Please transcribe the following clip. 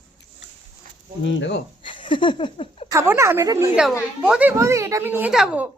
দেখো। খাবো না, আমি এটা নিয়ে যাবো। বৌদি বৌদি, এটা আমি নিয়ে যাবো।